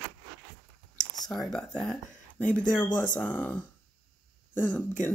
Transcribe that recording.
Sorry about that. Maybe there was, I'm getting